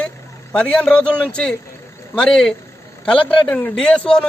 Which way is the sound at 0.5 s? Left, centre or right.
Centre.